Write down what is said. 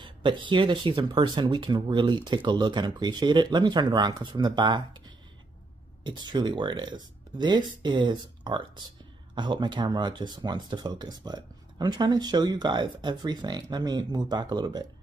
But here that she's in person, we can really take a look and appreciate it. Let me turn it around because from the back, it's truly where it is. This is art. I hope my camera just wants to focus, but I'm trying to show you guys everything. Let me move back a little bit.